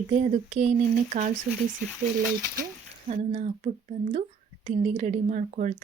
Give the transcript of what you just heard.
ಅದಕ್ಕೆ ನಿನ್ನೆ ಕಾಳು ಸುಲ್ದಿ ಸಿಪ್ಪೆ ಎಲ್ಲ ಇತ್ತು, ಅದನ್ನು ಹಾಕ್ಬಿಟ್ಟು ಬಂದು ತಿಂಡಿಗೆ ರೆಡಿ ಮಾಡ್ಕೊಳ್ತಾ.